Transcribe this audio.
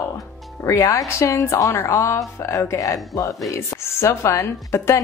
Reactions on or off. Okay, I love these. So fun. But then